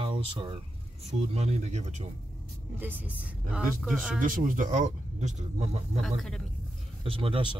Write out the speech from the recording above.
House or food money, they give it to them. This is And this was the out. This the academy. This madrasa.